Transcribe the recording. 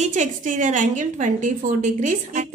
Each exterior angle 24 degrees.